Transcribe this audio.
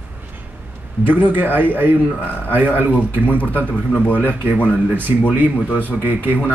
Yo creo que hay algo que es muy importante, por ejemplo, en Baudelaire, que es, bueno, el simbolismo y todo eso, que es una